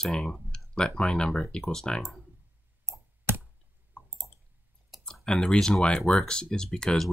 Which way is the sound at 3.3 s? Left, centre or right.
Right.